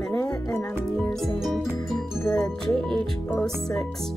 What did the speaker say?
Minute, and I'm using the JH06